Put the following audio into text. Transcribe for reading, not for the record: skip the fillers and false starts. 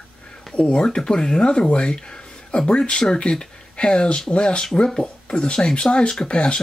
Or, to put it another way, a bridge circuit has less ripple for the same size capacitor.